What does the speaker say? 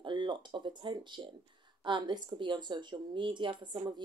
A lot of attention. This could be on social media for some of you.